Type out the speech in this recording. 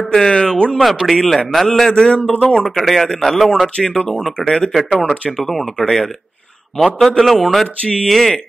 But உண்மை அப்படி இல்லை. நல்லதுன்றதும் ஒண்ணு கிடையாது, நல்ல உணர்ச்சின்றதும் ஒண்ணு கிடையாது, கெட்ட உணர்ச்சின்றதும் ஒண்ணு கிடையாது. மொத்தத்துல உணர்ச்சியே.